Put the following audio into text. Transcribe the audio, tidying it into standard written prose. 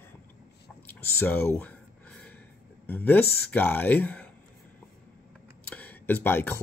So this guy is by